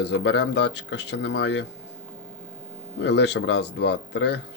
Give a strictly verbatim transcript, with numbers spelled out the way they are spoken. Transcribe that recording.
Заберемо, датчика ще немає. Ну і лишимо раз, два, три.